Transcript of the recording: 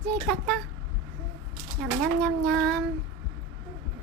찌까까. 냠냠냠냠.